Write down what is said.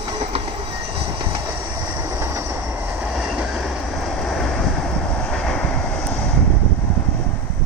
(no speech)